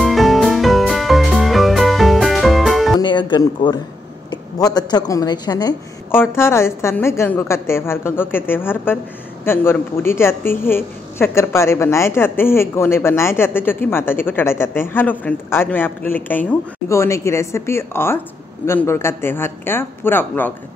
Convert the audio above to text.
गोने और गणगौर एक बहुत अच्छा कॉम्बिनेशन है। और था राजस्थान में गणगौर का त्यौहार। गणगौर के त्यौहार पर गणगौर पूजी जाती है, शक्कर पारे बनाए जाते हैं, गोने बनाए जाते हैं जो कि माता जी को चढ़ाए जाते हैं। हेलो फ्रेंड्स, आज मैं आपके लिए लेके आई हूँ गोने की रेसिपी और गणगौर का त्यौहार का पूरा ब्लॉग।